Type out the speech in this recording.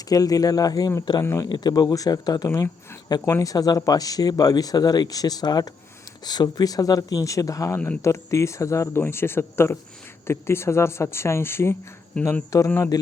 Scale दिलेला आहे मित्रांनो, इथे बघू शकता तुम्ही 19,500, 22,160, 26,310, नंतर 30,270, 33,780, नंतरनं.